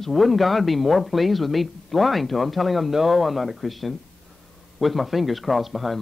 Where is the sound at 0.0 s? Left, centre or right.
Centre.